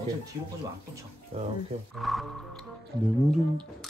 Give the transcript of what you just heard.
어차피 뒤로 꽂으면 안 꽂혀. 야, 오케이. 내 머리.